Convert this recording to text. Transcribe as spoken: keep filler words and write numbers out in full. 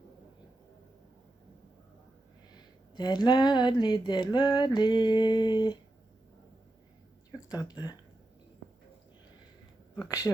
Delali, delali. Çok tatlı. Bakışa.